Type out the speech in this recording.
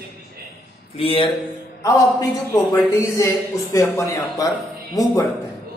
Clear? अब अपनी जो प्रॉपर्टीज है उस पर अपन यहाँ पर मूव करते हैं।